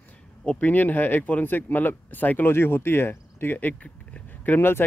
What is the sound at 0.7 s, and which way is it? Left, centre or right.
Speech, left.